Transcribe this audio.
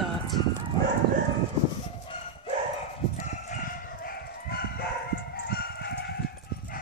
Not.